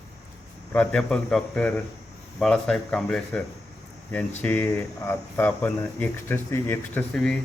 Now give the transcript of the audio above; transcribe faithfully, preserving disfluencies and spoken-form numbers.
प्राध्यापक doctor Balasaheb Kamble sir यांची आत्ता आपण एक्स्टसी एक्स्टसी.